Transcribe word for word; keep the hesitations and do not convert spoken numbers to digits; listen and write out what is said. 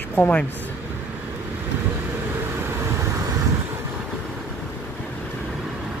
Qolmaymiz.